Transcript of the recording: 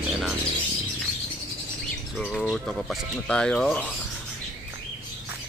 Ayan na. So, ito, papasok na tayo.